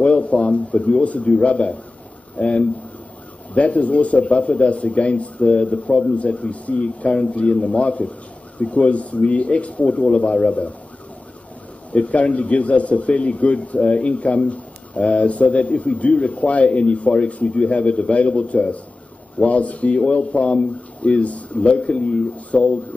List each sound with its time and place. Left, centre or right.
0.0 s speech: left
11.9 s speech: left